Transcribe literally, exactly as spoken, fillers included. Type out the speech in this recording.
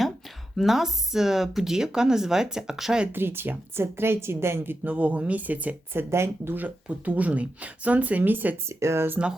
В нас подія, яка називається Акшая Трітія. Це третій день від нового місяця, це день дуже потужний. Сонце і місяць знаходяться.